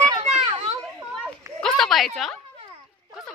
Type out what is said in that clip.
कस्तो भएछ? कस्तो?